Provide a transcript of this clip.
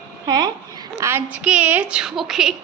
হ্যাঁ, আজকে চোখে।